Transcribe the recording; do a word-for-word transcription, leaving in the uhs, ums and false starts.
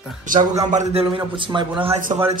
Și acum că am parte de lumină puțin mai bună, hai să vă arăt.